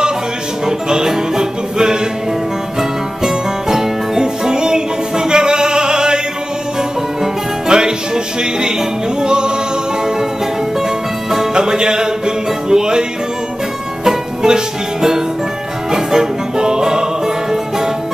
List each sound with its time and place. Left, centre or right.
0.7 s music: right
3.6 s music: centre
7.6 s music: right
11.5 s music: right
14.0 s music: right